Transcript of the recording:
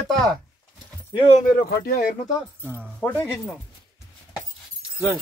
यता यो मेरो खटिया हेर्नु त, फोटो खिच्नु।